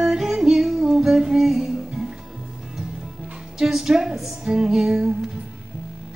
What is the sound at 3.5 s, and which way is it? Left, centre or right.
Music, centre.